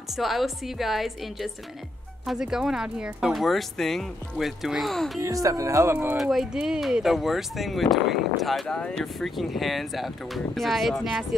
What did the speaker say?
So I will see you guys in just a minute. How's it going out here? The worst thing with doing, you stepped in hella mud. Oh, I did. The worst thing with doing tie-dye, your freaking hands afterwards. Yeah, it's nasty.